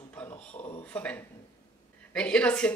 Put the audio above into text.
Super noch verwenden. Wenn ihr das hier